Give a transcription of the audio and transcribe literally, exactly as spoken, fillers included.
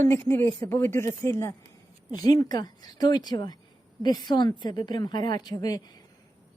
Них не вийшло, бо ви дуже сильна жінка, устойчива, ви сонце, ви прям гаряча, ви.